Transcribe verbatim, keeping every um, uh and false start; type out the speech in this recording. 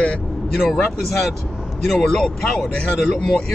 You know, rappers had, you know, a lot of power. They had a lot more.